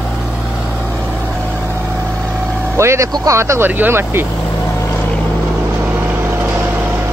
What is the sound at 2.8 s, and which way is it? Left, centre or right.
Speech, right.